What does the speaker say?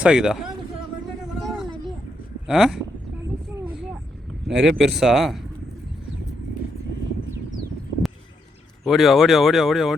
பெருசாகுதா? ஆ, நிறைய பெருசா? ஓடிவா ஓடிவா ஓடிவா ஓடிவா.